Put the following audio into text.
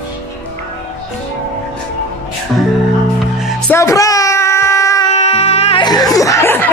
Surprise!